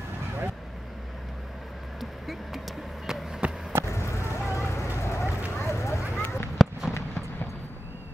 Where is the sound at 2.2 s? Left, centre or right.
Centre.